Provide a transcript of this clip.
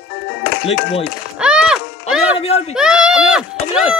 Luke White. Ah! I'm behind, I'm behind, I'm behind, I'm behind.